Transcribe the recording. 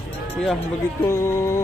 Ya, begitu.